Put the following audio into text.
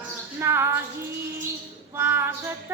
नाही वागत.